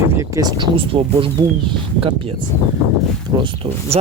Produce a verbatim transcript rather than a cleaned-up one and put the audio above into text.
Якесь чувство, бо ж був капець. Просто.